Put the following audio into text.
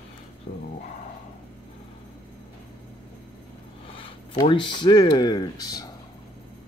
So 46.